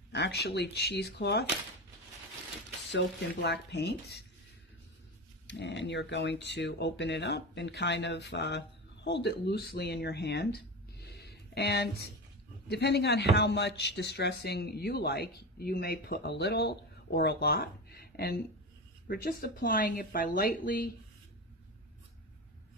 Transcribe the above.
Actually cheesecloth soaked in black paint. And you're going to open it up and kind of hold it loosely in your hand. And depending on how much distressing you like, you may put a little or a lot. And we're just applying it by lightly